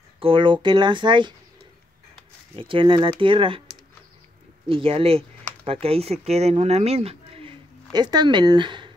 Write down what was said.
Colóquenlas ahí. Échenle la tierra. Y ya le, para que ahí se quede en una misma. Estas me.